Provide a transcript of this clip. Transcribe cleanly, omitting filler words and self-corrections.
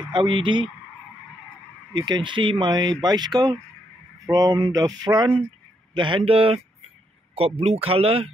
LED. You can see my bicycle from the front, the handle got blue color.